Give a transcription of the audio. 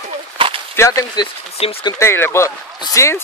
Fii atent că se simt scânteile, bă. Tu simți?